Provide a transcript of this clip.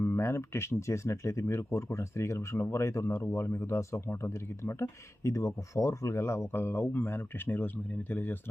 Manifestation చేసినట్లయితే మీరు కోరుకుంటున్న స్త్రీ కానీ పురుషులు ఎవరైతే ఉన్నారో వాళ్ళు మీకు దాసోహం అవడం జరిగింది అన్నమాట. ఇది ఒక పవర్ఫుల్ గల ఒక లవ్ మ్యానిఫెస్టేషన్ ఈరోజు మీకు నేను తెలియజేస్తున్నాను.